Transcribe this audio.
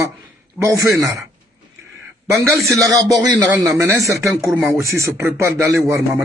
Bon fait nara. Bangal Silaga Bori nara, mais un certain Kourma aussi se prépare d'aller voir Mamadi.